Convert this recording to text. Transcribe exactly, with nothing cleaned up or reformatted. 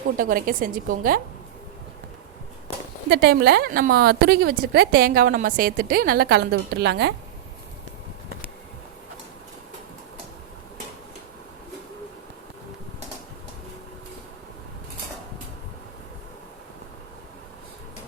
கூட்ட குறைக்க செஞ்சுக்கோங்க. இந்த டைமில் நம்ம துருகி வச்சுருக்கிற தேங்காவை நம்ம சேர்த்துட்டு நல்லா கலந்து விட்டுடலாங்க.